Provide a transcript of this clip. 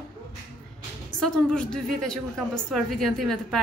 Sot u mbush 2 vite që kur kam postuar videon time të parë.